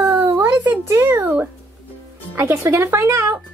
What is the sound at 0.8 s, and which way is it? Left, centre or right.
Speech, right.